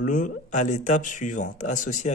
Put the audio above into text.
À l'étape suivante, associer.